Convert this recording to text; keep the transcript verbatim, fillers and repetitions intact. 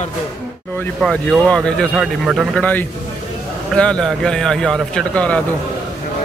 لو جی بھاجی، اوہ آ گئے جے ساڈی مٹن کڑاہی۔ ایہہ لے کے آئے آ اسیں عارف چٹکارا توں۔